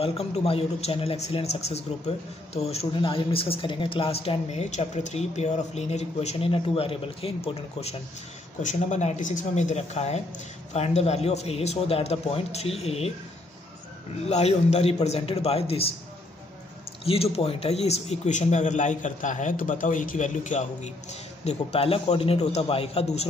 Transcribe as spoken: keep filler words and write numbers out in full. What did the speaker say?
Welcome to my YouTube channel Excellent Success Group. तो student आज हम डिस्कस करेंगे क्लास टेन में chapter three pair of linear equation in a two variable के important question. Question number ninety six में हमें दे रखा है find the value of a so that the point three a lie on the represented by this. ये जो point है ये इस इक्वेशन में अगर लाई करता है तो बताओ ए की वैल्यू क्या होगी। देखो पहला कोऑर्डिनेट होता है वाई का, दूसरा।